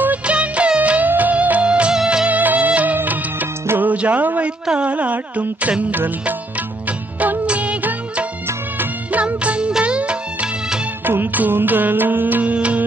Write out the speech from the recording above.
ரோஜாவை தாலாட்டும் தென்றல், பொன்மேகம் நம் பந்தல், உன் கூந்தல்.